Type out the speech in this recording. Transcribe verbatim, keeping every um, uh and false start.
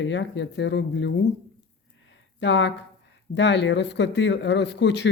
Як я це роблю. Так, далі розкоти, розкочую.